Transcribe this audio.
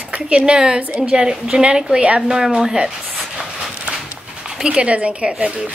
Crooked nose and genetically abnormal hips. Pika doesn't care though, do you,